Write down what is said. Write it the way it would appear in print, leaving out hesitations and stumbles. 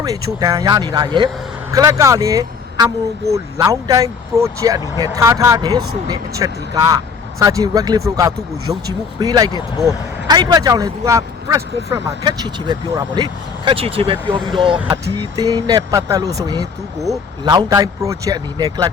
တွေအချို့ဒဏ်ရာရနေတာရဲ့ကလပ်ကလည်းအမွန်ကို long time project အနေနဲ့ထားထားတယ်ဆိုတဲ့အချက်တွေကဆာဂျင် Ratcliffe တို့ကသူ့ကိုယုံကြည်မှုပေးလိုက်တဲ့သဘော။အဲ့အတွက်ကြောင့်လေသူက press conference မှာခပ်ချေချေပဲပြောတာပေါ့လေ။ခပ်ချေချေပဲပြောပြီးတော့ဒီအသင်းနဲ့ပတ်သက်လို့ဆိုရင်သူ့ကို long time project အနေနဲ့ club